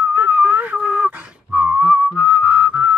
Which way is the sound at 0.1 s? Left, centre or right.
Right.